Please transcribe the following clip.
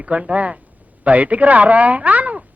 కొండ బయటికి రారా. రాను.